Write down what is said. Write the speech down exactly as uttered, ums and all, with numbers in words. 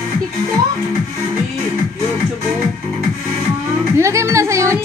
TikTok? Hindi, YouTube oh. Ah. Nilagay mo na sa YouTube.